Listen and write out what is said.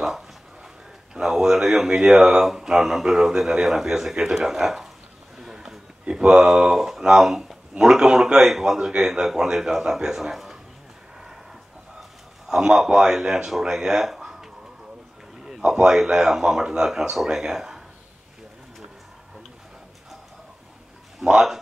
நான் ஒவ்வொரு தடவையும் மீடியா நான் நண்பர்கள் வந்து நிறைய நான் பேச கேட்டிருக்காங்க. இப்போ நான் முழுக்க முழுக்க இப்போ வந்திருக்க இந்த குழந்தைகளுக்காக தான் பேசுகிறேன். அம்மா அப்பா இல்லைன்னு சொல்கிறீங்க, அப்பா இல்லை அம்மா மட்டும்தான் இருக்கான்னு சொல்கிறீங்க. மாற்று.